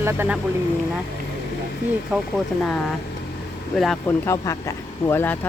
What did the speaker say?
รัตนบุรีนะ ที่เขาโฆษณา เวลาคนเข้าพักอะหัวละเท่า